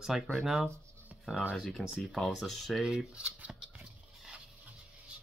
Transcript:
Like right now. Now, as you can see, follows the shape.